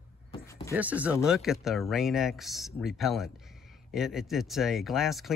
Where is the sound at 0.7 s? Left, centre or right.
Centre.